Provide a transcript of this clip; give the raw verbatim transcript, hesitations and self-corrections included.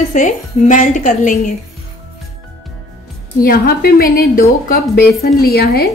से मेल्ट कर लेंगे। यहाँ पे मैंने दो कप बेसन लिया है।